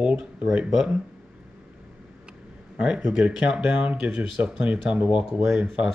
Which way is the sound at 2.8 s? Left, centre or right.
Centre.